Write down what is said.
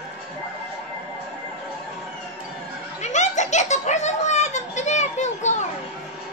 I got to get the person who had the banana peel guard.